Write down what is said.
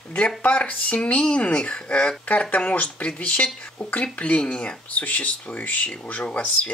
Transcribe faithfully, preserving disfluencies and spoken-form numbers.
Для пар семейных карта может предвещать укрепление существующей уже у вас связи.